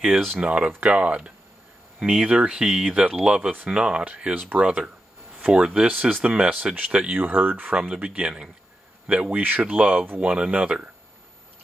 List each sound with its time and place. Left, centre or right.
0.0 s speech: centre
0.3 s speech: centre
7.2 s speech: right
9.3 s speech: right